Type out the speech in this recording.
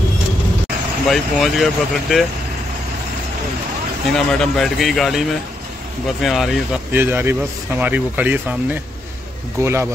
भाई पहुंच गए बस अड्डे। हिना मैडम बैठ गई गाड़ी में, बसें आ रही हैं, ये जा रही बस हमारी, वो खड़ी है सामने गोला।